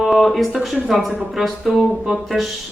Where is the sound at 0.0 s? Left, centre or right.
Centre.